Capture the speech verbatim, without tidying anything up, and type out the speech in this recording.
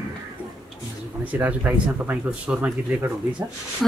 भनेपछि राजु दाईसँग तपाईँको स्वरमा गीत रेकर्ड हुँदैछ?